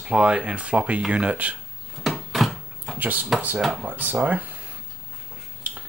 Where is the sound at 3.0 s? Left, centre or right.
Right.